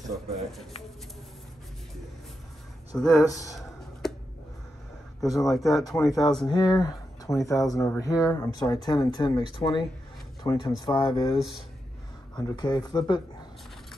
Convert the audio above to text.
Stuff back. So this goes in like that, 20,000 here, 20,000 over here. I'm sorry, 10 and 10 makes 20. 20 times 5 is 100K. Flip it.